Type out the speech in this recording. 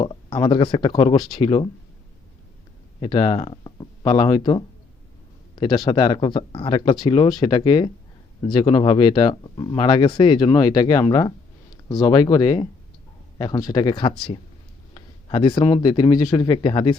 আমাদের কাছে একটা খরগোশ ছিল, এটা পালা হইতো। তো এটার সাথে আরেকটা ছিল, সেটাকে যে কোনোভাবে এটা মারা গেছে, এই জন্য এটাকে আমরা জবাই করে এখন সেটাকে খাচ্ছি। হাদিসের মধ্যে তিরমিজি শরীফে একটি হাদিস।